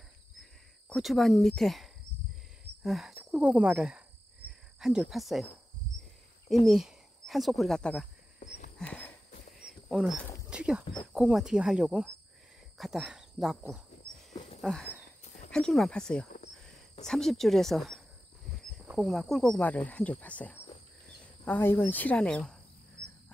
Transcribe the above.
고추밭 밑에 꿀고구마를 한 줄 팠어요. 이미 한 소쿠리 갖다가 오늘 튀겨 고구마 튀겨 하려고 갖다 놨고, 한 줄만 팠어요. 30줄에서 꿀고구마를 한 줄 팠어요. 아, 이건 실하네요.